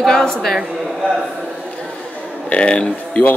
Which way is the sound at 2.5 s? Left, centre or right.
Left.